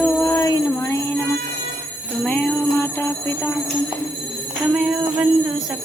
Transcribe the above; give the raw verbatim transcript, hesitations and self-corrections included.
Y नमः नमः. त्वमेव माता पिता त्वमेव बन्धु सखा.